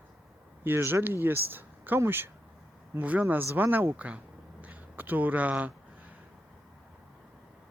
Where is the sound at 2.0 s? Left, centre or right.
Right.